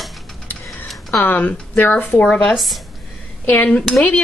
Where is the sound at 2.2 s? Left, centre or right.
Centre.